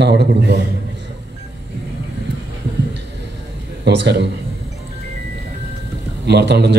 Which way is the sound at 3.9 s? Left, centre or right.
Right.